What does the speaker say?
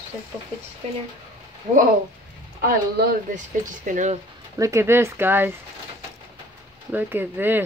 Simple fidget spinner. Whoa, I love this fidget spinner. Look at this, guys. Look at this.